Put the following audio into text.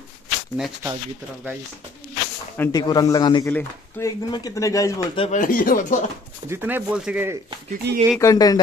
Next आगे की तरफ गाइस, आंटी को रंग लगाने के लिए। तू एक दिन में कितने गाइस बोलता है पहले ये बता। जितने बोल सके, क्योंकि यही कंटेंट।